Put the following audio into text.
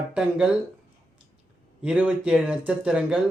கட்டங்கள், 27 நட்சத்திரங்கள்.